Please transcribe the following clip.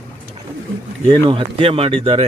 ಏನು ಹತ್ಯೆ ಮಾಡಿದ್ದಾರೆ.